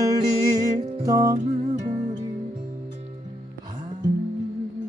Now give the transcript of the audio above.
멀리 떠나버린 하늘.